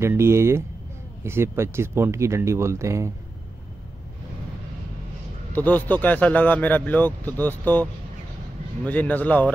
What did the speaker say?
डंडी है ये, इसे 25 पौंड की डंडी बोलते हैं। तो दोस्तों कैसा लगा मेरा ब्लॉग? तो दोस्तों मुझे नज़ला हो रहा।